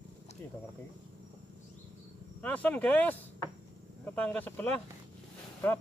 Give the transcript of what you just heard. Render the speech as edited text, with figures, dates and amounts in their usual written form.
Kita ngerti. Asem, guys. Tetangga sebelah.